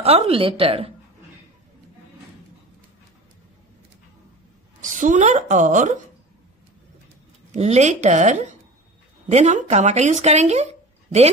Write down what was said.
Or later, sooner or later, then हम कामा का use करेंगे। Then.